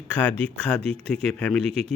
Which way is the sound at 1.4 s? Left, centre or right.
Centre.